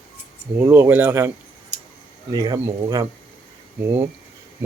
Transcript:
หมูลวกไว้แล้วครับ นี่ครับหมูครับ หมู